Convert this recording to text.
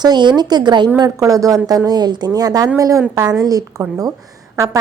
So ಏನಕ್ಕೆ grind ಮಾಡ್ಕೊಳ್ಳೋದು ಅಂತಲೂ ಹೇಳ್ತೀನಿ. ಅದಾದಮೇಲೆ ಒಂದು ಪ್ಯಾನಲ್ಲಿ ಇಟ್ಕೊಂಡು ಆ.